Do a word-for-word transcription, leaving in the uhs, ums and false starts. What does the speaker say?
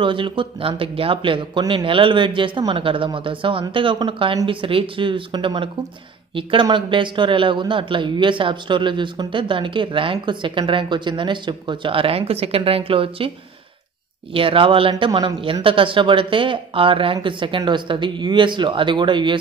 రోజులకు అంత గ్యాప్ లేదు, కొన్ని నెలలు వెయిట్ చేస్తే మనకు అర్థమవుతుంది. సో అంతేకాకుండా coin base reach చూసుకుంటే మనకు ఇక్కడ మనకు ప్లే స్టోర్ ఎలాగుందో అట్లా యూఎస్ యాప్ స్టోర్లో చూసుకుంటే దానికి rank second rank వచ్చిందనేసి చెప్పుకోవచ్చు. ఆ ర్యాంక్ సెకండ్ ర్యాంక్లో వచ్చి రావాలంటే మనం ఎంత కష్టపడితే ఆ ర్యాంక్ సెకండ్ వస్తుంది యూఎస్లో, అది కూడా యూఎస్.